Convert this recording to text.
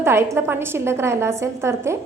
डाळीतलं पाणी शिल्लक राहिलं असेल तर ते.